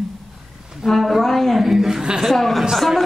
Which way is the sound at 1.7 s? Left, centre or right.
Centre.